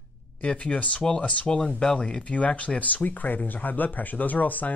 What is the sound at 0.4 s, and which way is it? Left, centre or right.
Speech, left.